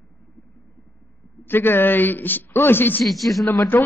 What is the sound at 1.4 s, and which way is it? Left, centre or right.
A man's voice, left.